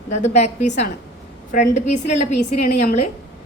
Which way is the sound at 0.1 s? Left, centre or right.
Left.